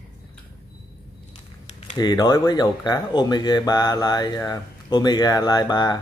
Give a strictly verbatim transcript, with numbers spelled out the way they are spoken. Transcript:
Thì đối với dầu cá Omega ba Life, Omega Life ba.